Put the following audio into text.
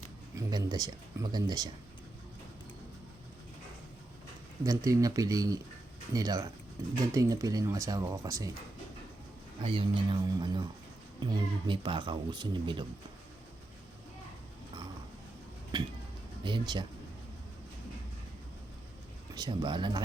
Maganda siya. Maganda siya. Ganito yung napili nila. Ganito yung napili ng asawa ko kasi ayaw niya ng ano, yung may pakaw. Gusto niya bilog. Ayan siya. Siya, bahala na.